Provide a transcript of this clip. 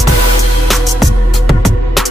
(no speech)